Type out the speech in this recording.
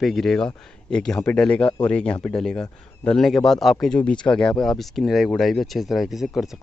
पे गिरेगा, एक यहाँ पे डलेगा और एक यहाँ पे डलेगा। डलने के बाद आपके जो बीच का गैप है आप इसकी निराई गुड़ाई भी अच्छे तरीके से कर सकते।